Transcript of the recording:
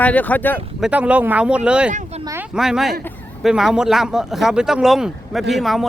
เดี๋ยวเขาจะไม่ต้องลงเหมาหมดเลย ตั้งก่อนไหม ไม่ไปเหมาหมดลำเขาไม่ต้องลงแม่พี่เหมาหมด